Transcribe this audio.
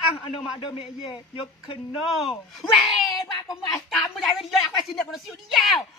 Anok mak do mek ye, yo keno. Weh, bapo mas kamu dari dio, aku sini aku siuk dio.